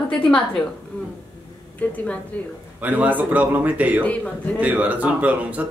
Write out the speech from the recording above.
त्यति मात्रै हो। त्यति मात्रै हो। होइन, उहाँको प्रब्लमै त्यही हो, त्यही भएर जुन प्रब्लम छ।